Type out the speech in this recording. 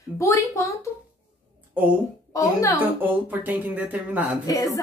Por enquanto. Ou não. Ou por tempo indeterminado.